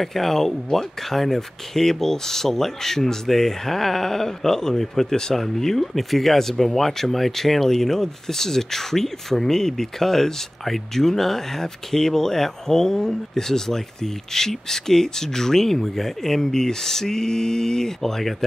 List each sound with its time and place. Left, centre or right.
0.0 s speech: centre